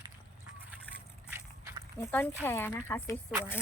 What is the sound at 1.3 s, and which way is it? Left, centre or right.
Walk, centre.